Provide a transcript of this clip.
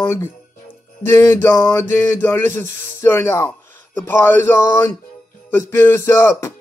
Ding dong, ding dong. Listen, sir now. The party's on. Let's beat us up.